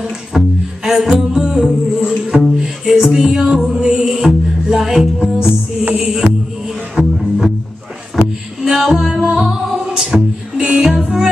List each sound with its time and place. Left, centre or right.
0.3 s music: centre; by 7.1 s right
8.6 s music: centre